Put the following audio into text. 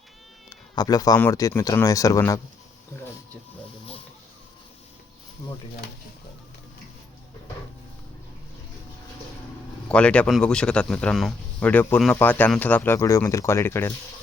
आपल्या फार्मवरती आहेत मित्रांनो हे सर्व नग. गाडी चिपका दे, मोठी मोठी गाडी चिपका दे. क्वालिटी आपण बघू शकतात मित्रांनो. व्हिडिओ पूर्ण पहा, त्यानंतर आपल्या व्हिडिओमधील क्वालिटी कळेल.